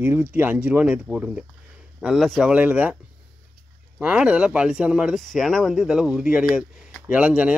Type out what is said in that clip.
25 ரூபா நேற்று போட்டிருந்தேன். நல்லா செவலையில் தான் மாடு. இதெல்லாம் பழுசான மாடு தான். செனை வந்து இதெல்லாம் உறுதி கிடையாது. இளஞ்சனையாக.